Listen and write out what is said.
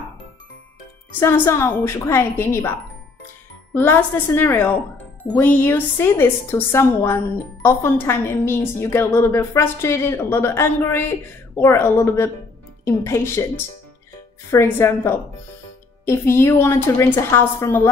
算了算了，50块给你吧。Last scenario, when you say this to someone, oftentimes it means you get a little bit frustrated, a little angry, or a little bit impatient. For example, if you wanted to rent a house from a